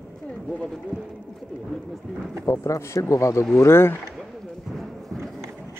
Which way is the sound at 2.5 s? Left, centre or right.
Left.